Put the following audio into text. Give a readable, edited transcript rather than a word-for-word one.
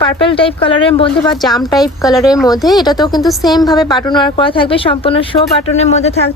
Purple type কালারের মধ্যে বা জাম টাইপ কালারের মধ্যে। এটা তো কিন্তু সেম ভাবে বাটন ওয়ার্ক করা থাকবে, সম্পূর্ণ শো বাটনের মধ্যে থাকছে।